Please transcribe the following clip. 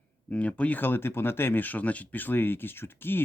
Поїхали, типу, на темі, що, значить, пішли якісь чутки.